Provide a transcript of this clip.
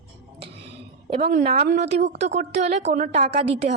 এবং নাম নথিভুক্ত করতে হলে কোনো টাকা দিতে।